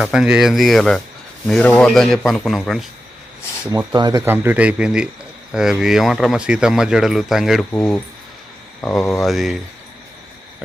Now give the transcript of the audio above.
కథం చేయండి, అలా నిద్రపోవద్దని చెప్పి అనుకున్నాం ఫ్రెండ్స్. మొత్తం అయితే కంప్లీట్ అయిపోయింది. అవి ఏమంటారమ్మా, సీతమ్మ జడలు, తంగేడు పువ్వు, అది.